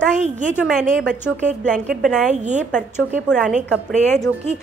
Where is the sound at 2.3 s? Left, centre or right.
Right.